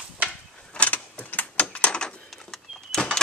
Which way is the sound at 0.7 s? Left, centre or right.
Left.